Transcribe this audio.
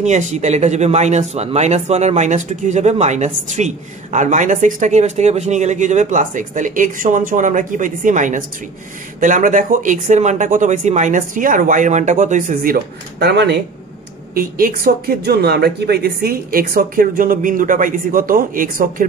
নিয়ে আসি, তাহলে এটা যাবে -1, -1 আর -2 কি হয়ে যাবে? -3। আর মাইনাস এক্সটাকে এপাশ থেকে এপাশে নিয়ে গেলে কি হয়ে যাবে? Plus x. তাহলে এক্স সমান সমান আমরা কি পাইতেছি? -3। তাহলে আমরা দেখো এক্স এর মানটা কত পাইছি? -3, আর ওয়াই এর মানটা কত হয়েছে? 0। তার মানে এই এক্স অক্ষের জন্য আমরা কি পাইতেছি? এক্স অক্ষের জন্য বিন্দুটা পাইতেছি কত? এক্স অক্ষের।